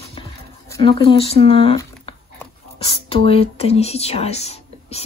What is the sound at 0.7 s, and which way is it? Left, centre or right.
Speech, centre.